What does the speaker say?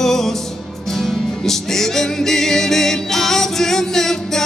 Ich neben dir den Atem nimmt.